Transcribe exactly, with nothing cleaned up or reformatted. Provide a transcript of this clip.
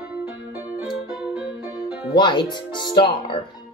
White Star.